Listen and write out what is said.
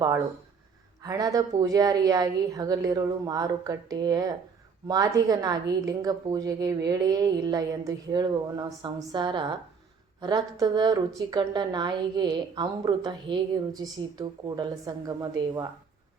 ಬಾಳು. ಹಣದ ಪೂಜಾರಿಯಾಗಿ ಹಗಲಿರುಳು ಮಾರುಕಟ್ಟೆಯ ಮಾದಿಗನಾಗಿ ಲಿಂಗಪೂಜೆಗೆ ವೇಳೆಯೇ ಇಲ್ಲ ಎಂದು ಹೇಳುವವನ ಸಂಸಾರ ರಕ್ತದ ರುಚಿಕಂಡ ನಾಯಿಗೆ ಅಮೃತ ಹೇಗೆ ರುಚಿಸೀತು ಕೂಡಲಸಂಗಮದೇವಾ.